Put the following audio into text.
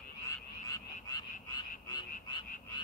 (no speech)